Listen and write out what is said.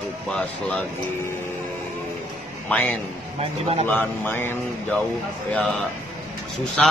Pas lagi main, kebetulan main jauh ya susah.